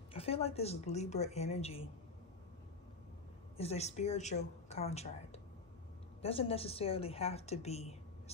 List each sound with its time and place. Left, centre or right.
0.1 s a woman's voice: centre
3.5 s a woman's voice: centre
6.2 s a woman's voice: centre